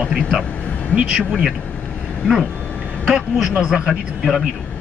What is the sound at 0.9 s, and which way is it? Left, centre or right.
Speech, centre.